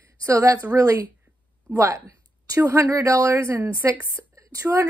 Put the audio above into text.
So that's really, what, $200 and six, two hundred.